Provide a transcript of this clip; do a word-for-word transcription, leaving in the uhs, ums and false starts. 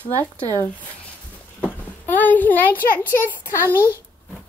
Selective. Mom, can I touch his tummy?